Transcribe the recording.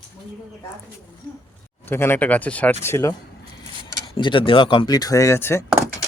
তো এখানে একটা গাছের সার ছিল, যেটা দেওয়া কমপ্লিট হয়ে গেছে।